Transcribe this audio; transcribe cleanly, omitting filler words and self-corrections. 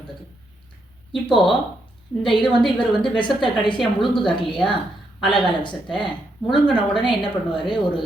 இருந்தது. இப்போது இந்த இது வந்து இவர் வந்து விஷத்தை கடைசியாக முழுங்குதார் இல்லையா, அலகால விஷத்தை முழுங்கின உடனே என்ன பண்ணுவார், ஒரு